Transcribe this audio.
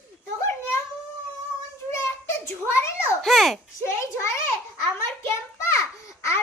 তখন এমন জোরে একটা ঝড় এলো। হ্যাঁ। সেই ঝড়ে আমার ক্যাম্পা আর